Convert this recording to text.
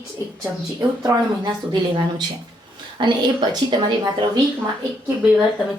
એક ચમચી એવું 3 મહિના સુધી લેવાનું છે અને એ પછી તમારે માત્ર વીકમાં એક કે બે વાર તમે.